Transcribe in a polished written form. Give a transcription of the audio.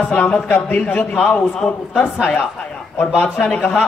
सलामत का दिल जो था उसको तरस आया और बादशाह ने कहा।